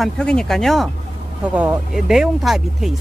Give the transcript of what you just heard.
표기니까요. 그거 내용 다 밑에 있어요.